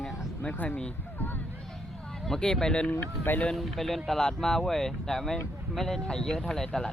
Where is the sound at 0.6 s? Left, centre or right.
Left.